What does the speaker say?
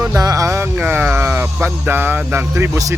Na ang banda ng Tribu City.